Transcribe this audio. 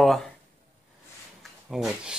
Вот.